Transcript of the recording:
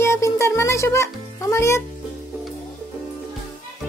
Iya, pintar. Mana coba? Mama lihat.